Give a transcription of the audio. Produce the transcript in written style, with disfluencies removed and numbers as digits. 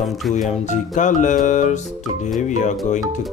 Welcome to MG Colours. Today we are going to